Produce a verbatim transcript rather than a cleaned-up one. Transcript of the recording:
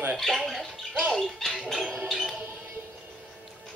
Deine Frau.